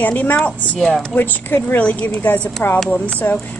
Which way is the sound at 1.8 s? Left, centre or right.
Left.